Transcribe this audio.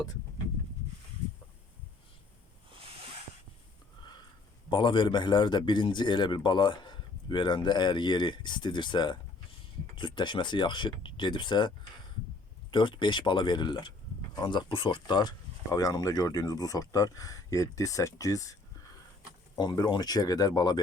Bala verməkləri də birinci elə bir bala verəndə əgər yeri istidirsə, cütləşməsi yaxşı gedibsə 4-5 bala verirlər. Ancaq bu sortlar, yanımda gördüyünüz bu sortlar 7, 8, 11, 12-yə qədər bala verir.